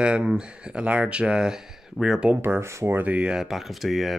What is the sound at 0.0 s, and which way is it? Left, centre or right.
Speech, right.